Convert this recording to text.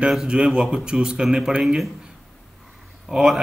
जो है वो आपको चूज़ करने पड़ेंगे। और।